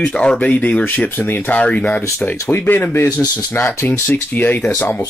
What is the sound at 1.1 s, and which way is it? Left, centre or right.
Speech, left.